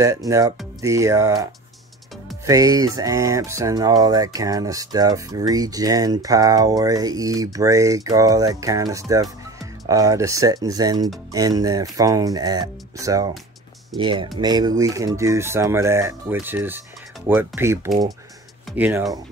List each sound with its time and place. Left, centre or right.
0.0 s speech: centre